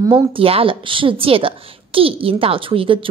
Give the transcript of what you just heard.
Mondial 世界的， qui 引导出一个主。